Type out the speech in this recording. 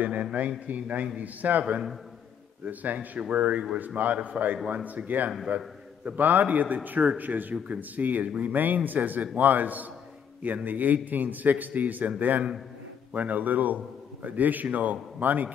And in 1997, the sanctuary was modified once again, but the body of the church, as you can see, it remains as it was in the 1860s, and then when a little additional money